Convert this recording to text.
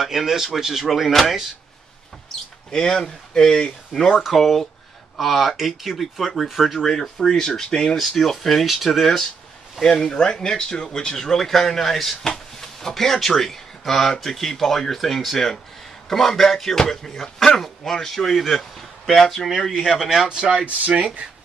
In this, which is really nice, and a Norcold 8 cubic foot refrigerator freezer, stainless steel finish to this, and right next to it, which is really kind of nice, a pantry to keep all your things in. Come on back here with me. I want to show you the bathroom here. You have an outside sink.